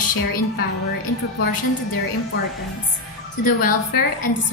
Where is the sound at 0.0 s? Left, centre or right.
Left.